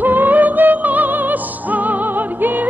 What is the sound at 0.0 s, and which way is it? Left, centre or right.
Music, right.